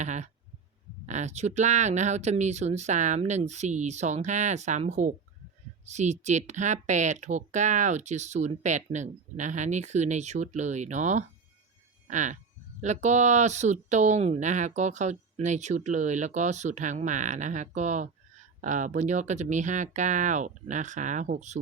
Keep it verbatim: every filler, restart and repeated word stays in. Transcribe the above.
นะคะ อ่าชุดล่างนะคะจะมี ศูนย์ สาม หนึ่ง สี่ สอง ห้า สาม หก สี่ เจ็ด ห้า แปด หก เก้า เจ็ด ศูนย์ แปด หนึ่ง นะคะ นี่คือในชุดเลยเนาะ อ่ะแล้วก็สูตรตรงนะคะก็เข้าในชุดเลย แล้วก็สูตรหางหมานะคะก็ บนยอดก็จะมี ห้า เก้า นะคะ หก